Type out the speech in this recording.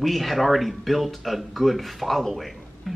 We had already built a good following.